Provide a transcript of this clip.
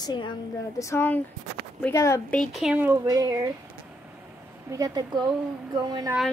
Sing the song. We got a big camera over there. We got the glow going on.